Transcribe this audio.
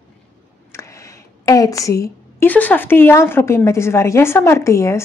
Έτσι, ίσως αυτοί οι άνθρωποι με τις βαριές αμαρτίες